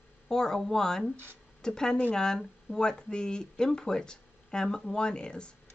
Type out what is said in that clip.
or a 1, depending on what the input M1 is.